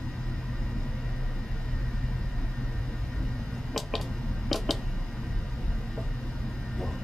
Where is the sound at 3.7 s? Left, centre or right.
Centre.